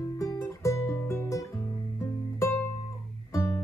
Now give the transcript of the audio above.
(no speech)